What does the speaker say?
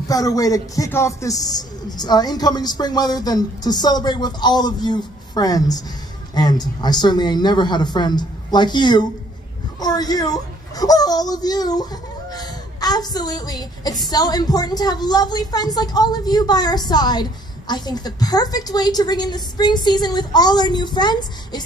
Better way to kick off this incoming spring weather than to celebrate with all of you friends. And I certainly ain't never had a friend like you, or you, or all of you. Absolutely. It's so important to have lovely friends like all of you by our side. I think the perfect way to ring in the spring season with all our new friends is